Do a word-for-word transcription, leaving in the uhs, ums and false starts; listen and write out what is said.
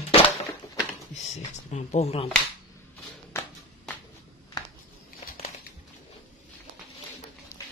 Wis rampung rampung.